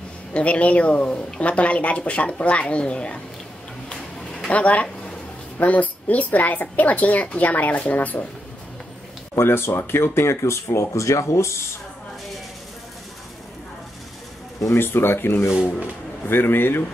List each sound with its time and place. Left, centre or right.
0.3 s speech: left
4.5 s a woman's voice: left
9.3 s speech: left
14.7 s speech: left
15.5 s speech: centre
16.3 s speech: left